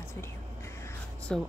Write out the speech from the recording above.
Video. So.